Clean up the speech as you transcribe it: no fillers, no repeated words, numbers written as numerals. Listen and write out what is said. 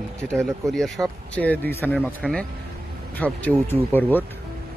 যেটা হলো কোরিয়ার সবচেয়ে দুই স্থানের মাঝখানে সবচেয়ে উঁচু পর্বত।